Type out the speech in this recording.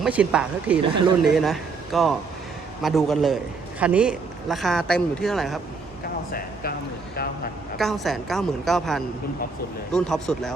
ไม่ชินปากสักทีนะ รุ่นนี้นะ ก็มาดูกันเลย คันนี้ราคาเต็มอยู่ที่เท่าไหร่ครับ 999,000ครับ 999,000 รุ่นท็อปสุดเลย รุ่นท็อปสุดแล้ว